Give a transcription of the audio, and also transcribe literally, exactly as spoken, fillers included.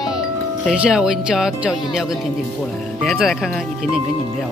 等一下，我已经叫他叫饮料跟甜点过来了，等一下再来看看甜点跟饮料。